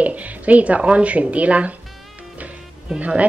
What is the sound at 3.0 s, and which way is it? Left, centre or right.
Speech, right.